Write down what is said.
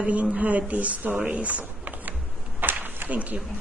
Having heard these stories. Thank you.